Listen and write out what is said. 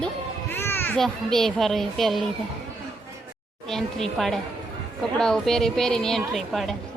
જો બે ફરી પહેરી લીધા, એન્ટ્રી પાડે, કપડાઓ પહેરી પહેરીને એન્ટ્રી પાડે.